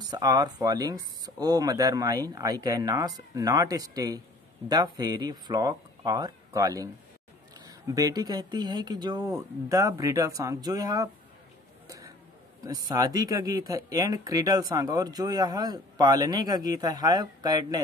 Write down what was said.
Are falling, O mother mine, I can not stay, the fairy folk are calling. बेटी कहती है कि जो the bridal song, जो यह शादी का गीत है, and cradle song, और जो यह पालने का गीत है, हैव.